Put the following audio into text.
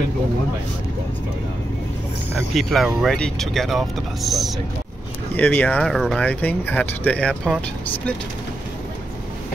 And people are ready to get off the bus. Here we are arriving at the airport, Split.